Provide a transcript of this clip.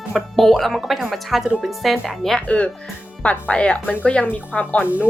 มันโป๊ะแล้วมันก็ไปธรรมชาติจะดูเป็นเส้นแต่อันเนี้ยเออปัดไปอ่ะมันก็ยังมีความอ่อนนุ่ม